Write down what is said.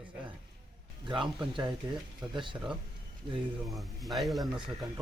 ಗ್ರಾಮ ಪಂಚಾಯತಿ ಸದಸ್ಯರು ಇದು ನಾಯಿಗಳನ್ನು ಸಹ ಕಂಟ್ರೋಲ್.